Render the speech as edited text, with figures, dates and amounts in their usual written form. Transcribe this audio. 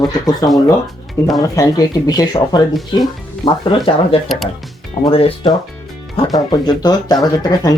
খুচরা মূল্য, কিন্তু আমরা ফ্যানটি একটি বিশেষ অফারে দিচ্ছি মাত্র 4000 টাকা। আমাদের স্টক থাকা পর্যন্ত 4000 টাকা ফ্যান।